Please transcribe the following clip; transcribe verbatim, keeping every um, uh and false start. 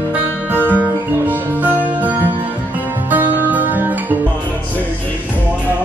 Take me for